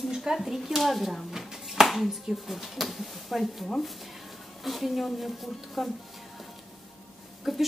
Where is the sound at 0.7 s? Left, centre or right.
Centre.